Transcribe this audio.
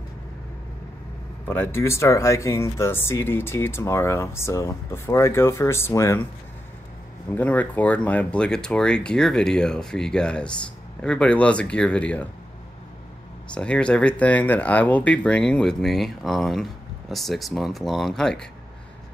But I do start hiking the CDT tomorrow, so before I go for a swim, I'm gonna record my obligatory gear video for you guys. Everybody loves a gear video. So here's everything that I will be bringing with me on a 6-month long hike.